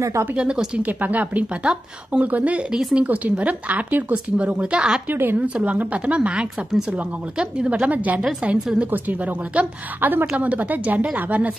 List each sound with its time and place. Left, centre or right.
0.4 s speech: centre
2.7 s speech: centre
5.1 s a woman's voice: right
5.7 s speech: right
7.8 s speech: right